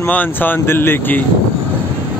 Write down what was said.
मान शान दिल्ली की।